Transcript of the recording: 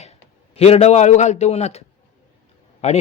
हिरडं वाळू घालते उन्हात. आणि.